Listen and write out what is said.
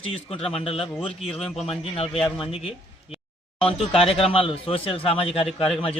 తీసుకుంటున్న మండలంలో ఊరికి 20-30 మంది, 40-50 మందికి వంతు కార్యక్రమాలు, సోషల్ సామాజిక కార్యక్రమాలు.